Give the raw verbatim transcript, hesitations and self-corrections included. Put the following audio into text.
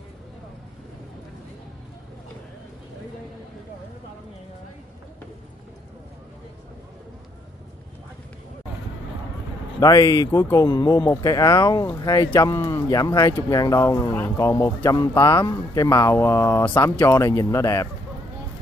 Đây, cuối cùng mua một cái áo hai trăm giảm hai mươi ngàn đồng, còn một trăm tám mươi. Cái màu uh, xám cho này nhìn nó đẹp.